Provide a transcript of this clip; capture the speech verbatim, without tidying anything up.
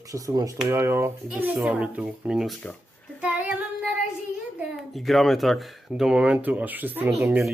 Przesunąć to jajo i wysyła mi tu minuska. Tata, ja mam na razie jeden. I gramy tak do momentu, aż wszyscy będą mieli.